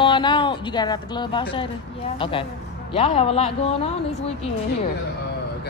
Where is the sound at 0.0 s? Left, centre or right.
Centre.